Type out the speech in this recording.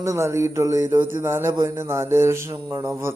നൽകിയിട്ടുള്ള 24.4 ലക്ഷം ഗുണഭോക്താക്കൾ.